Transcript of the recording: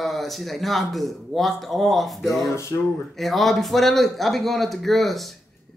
She's like, nah, I'm good. Walked off, dog. Damn sure. And all before that, look, I be going up to girls.